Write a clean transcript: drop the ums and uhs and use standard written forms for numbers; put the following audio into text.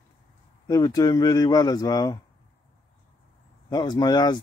They were doing really well as well. That was my